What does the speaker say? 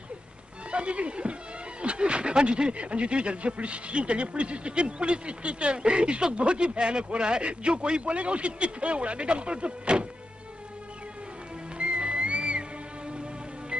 अंजू देवी, जल्दी से police station चलिए, police station, police station. इस वक्त बहुत ही भयानक हो रहा है, जो कोई बोलेगा उसकी चित्ते उड़ा देगा।